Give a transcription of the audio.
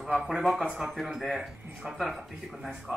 がこればっか使ってるんで、見つかったら買ってきてくんないですか。